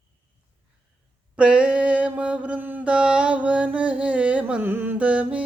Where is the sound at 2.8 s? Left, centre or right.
Centre.